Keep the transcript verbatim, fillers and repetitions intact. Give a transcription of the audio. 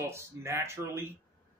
Naturally.